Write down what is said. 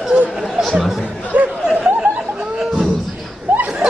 She laughing? Oh, thank God.